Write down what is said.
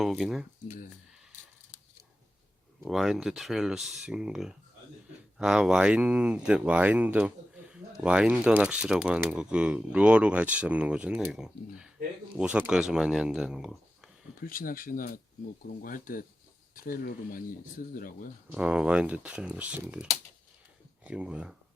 Hook이네. 네. Wind trailer single. 아, winder 낚시라고 하는 거, 그 루어로 같이 잡는 거잖아, 이거. 오사카에서 많이 한다는 거. 풀치 낚시나 뭐 그런 거 할 때 트레일러로 많이 쓰더라고요. 아, wind trailer single. 이게 뭐야?